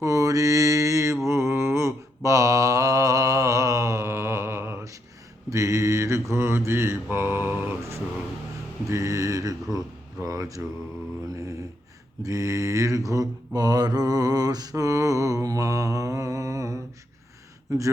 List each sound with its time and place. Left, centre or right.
0.0 s mantra: right
10.2 s speech: right
12.2 s mantra: right
17.7 s a sound: right